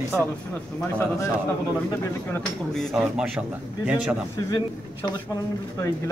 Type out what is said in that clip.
Sağ olun. Siz nasılsınız? Manisa'da da Esnaf Odalarında Birlik Yönetim Kurulu üyesiyim. Sağ ol maşallah. Bizim Genç adam. Sizin çalışmalarınızla ilgili.